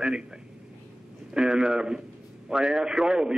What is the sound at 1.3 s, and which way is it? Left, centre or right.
A man's voice, centre.